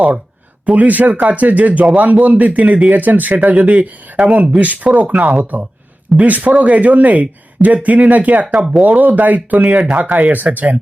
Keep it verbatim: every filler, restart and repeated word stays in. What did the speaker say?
পুলিশের কাছে যে জবানবন্দি তিনি দিয়েছেন সেটা যদি এমন বিস্ফোরক না হতো। বিস্ফোরক এজন্যেই যে তিনি নাকি একটা বড় দায়িত্ব নিয়ে ঢাকায় এসেছেন।